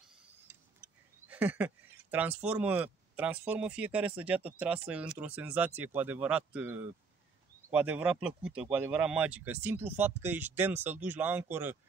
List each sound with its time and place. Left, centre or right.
1.3 s speech: centre